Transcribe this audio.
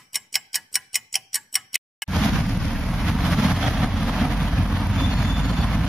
(no speech)